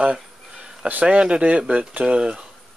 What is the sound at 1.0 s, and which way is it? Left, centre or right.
Speech, right.